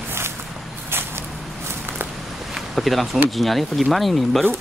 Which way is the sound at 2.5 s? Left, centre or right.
Centre.